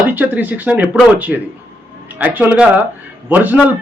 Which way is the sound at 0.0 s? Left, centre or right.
Right.